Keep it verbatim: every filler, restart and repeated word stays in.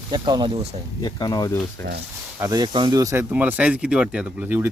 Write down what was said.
एकावन्न दिवस आहे. एकावन्न दिवस आहे. आता एकावन्न दिवस आहे, तुम्हाला साईज किती वाटते आता प्लस एवढी?